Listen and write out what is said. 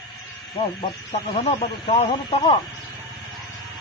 បត់ទឹកសិន បត់ចោលសិនទឹក។